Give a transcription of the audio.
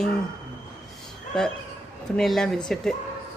തുണിയെല്ലാം വിരിച്ചിട്ട്.